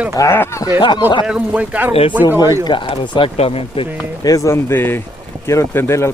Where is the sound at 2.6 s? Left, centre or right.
Left.